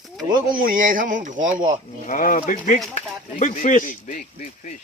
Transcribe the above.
เว้ยก็งูใหญ่ทั้งมึงของบ่ Big big big fish. Big big big fish.